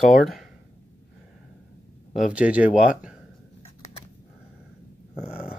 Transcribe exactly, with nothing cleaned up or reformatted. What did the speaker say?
Card of J J Watt. Uh,